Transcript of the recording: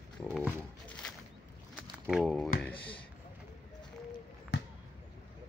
Oh. Oh, wis.